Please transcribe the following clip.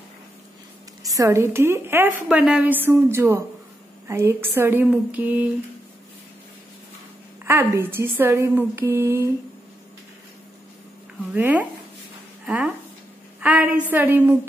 સળીથી F બનાવીશું. જુઓ, આ એક સળી મૂકી, આ બીજી સળી મૂકી, હવે આ આડી સળી મૂકી.